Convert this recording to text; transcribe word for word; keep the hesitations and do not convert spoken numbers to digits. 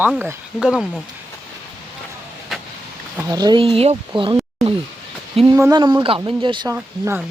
வாங்க, இங்கே தான் போவோம். நிறைய குரங்கு. இனிமே தான் நம்மளுக்கு அவெஞ்சர்ஸா என்ன.